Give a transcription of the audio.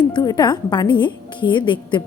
কিন্তু এটা বানিয়ে খেয়ে দেখতে।